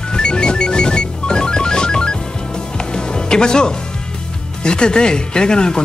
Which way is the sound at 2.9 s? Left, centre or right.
Left.